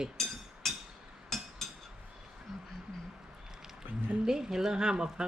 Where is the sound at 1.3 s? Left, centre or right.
Centre.